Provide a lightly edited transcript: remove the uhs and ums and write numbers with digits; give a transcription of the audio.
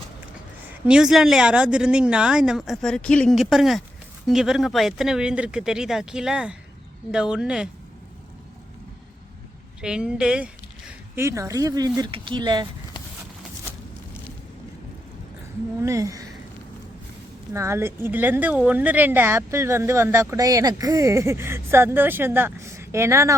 நியூசிலாந்தில் யாராவது இருந்தீங்கன்னா இந்த பாரு கீழே இங்கே பாருங்க, இங்கே பாருங்கப்பா எத்தனை விழுந்திருக்கு தெரியுதா கீழே? இந்த 1 2, ஏய் நிறைய விழுந்திருக்கு கீழே. 3 4. இதுலேருந்து 1 2 ஆப்பிள் வந்து வந்தால் கூட எனக்கு சந்தோஷம்தான். ஏன்னா நான்